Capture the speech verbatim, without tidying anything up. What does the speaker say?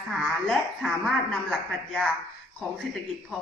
าและสามารถนำหลักปรัชญาของเศรษฐกิจพอ